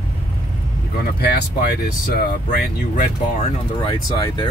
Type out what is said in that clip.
You're going to pass by this brand new red barn on the right side there.